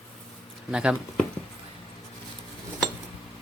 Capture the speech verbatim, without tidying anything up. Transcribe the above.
นะครับ